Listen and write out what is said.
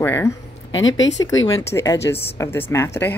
Square, and it basically went to the edges of this mat that I